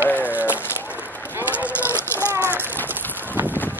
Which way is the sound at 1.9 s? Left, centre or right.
Left.